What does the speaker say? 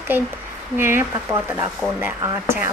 កេងផ្ងាប៉ះពាល់ទៅដល់កូនដែលអត់ចា។